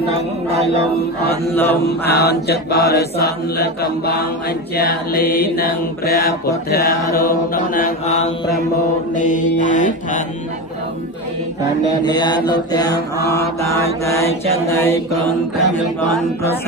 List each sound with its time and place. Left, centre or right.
1.5 s mantra: centre
2.0 s mantra: left
5.2 s mantra: centre
5.6 s mantra: left
12.0 s mantra: centre